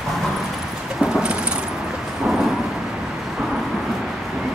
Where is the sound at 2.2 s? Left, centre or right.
Centre.